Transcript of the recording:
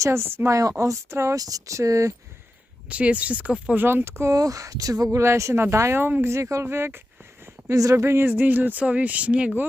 Mają ostrość, czy jest wszystko w porządku, czy w ogóle się nadają gdziekolwiek. Więc robienie zdjęć Lucowi w śniegu.